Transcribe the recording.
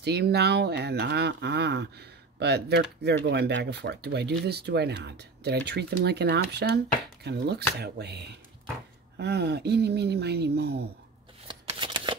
Now and but they're going back and forth. Do I do this? Do I not? Did I treat them like an option? Kind of looks that way. Eeny, meeny, miny, mo.